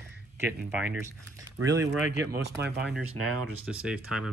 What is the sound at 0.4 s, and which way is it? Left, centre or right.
Speech, centre.